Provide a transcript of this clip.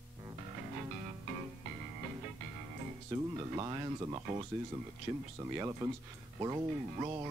Soon the lions and the horses and the chimps and the elephants were all roaring.